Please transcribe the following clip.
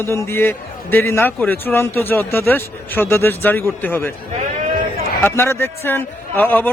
দিয়ে দেরি না করে চূড়ান্ত যে অধ্যাদেশ সধ্যাদেশ জারি করতে হবে। আপনারা দেখছেন।